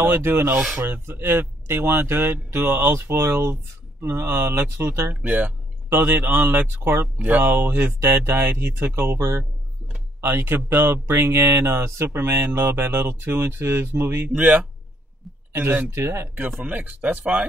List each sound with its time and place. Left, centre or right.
0.0 s speech: right
4.0 s speech: right
4.3 s speech: right
5.2 s a sound: right
5.9 s speech: right
7.4 s speech: right
14.3 s speech: right
16.3 s speech: right